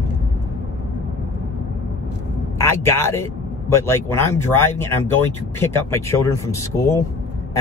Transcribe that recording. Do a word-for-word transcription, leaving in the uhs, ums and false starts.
I got it, but like when I'm driving and I'm going to pick up my children from school,